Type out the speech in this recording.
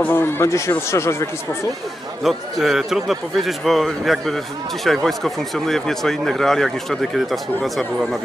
Będzie się rozszerzać w jakiś sposób? No, trudno powiedzieć, bo jakby dzisiaj wojsko funkcjonuje w nieco innych realiach niż wtedy, kiedy ta współpraca była nawiązana.